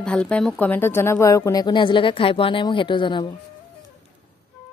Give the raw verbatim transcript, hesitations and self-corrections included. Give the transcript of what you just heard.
ভাল পায় মোক কমেণ্টত জনাব আৰু কোনে কোনে আজিলৈকে খাই পোৱা নাই মোক সেইটো জনাব।